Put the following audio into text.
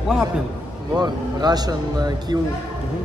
What happened? War, Russian kill.